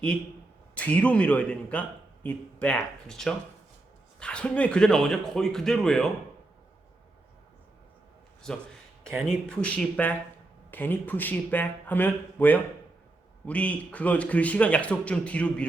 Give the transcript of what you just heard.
It 뒤로 밀어야 되니까 it back. 그렇죠? 다 설명이 그대로 나오죠? 거의 그대로예요. 그래서 can you push it back? Can you push it back? 하면 뭐예요? 우리 그거 그 시간 약속 좀 뒤로 밀어.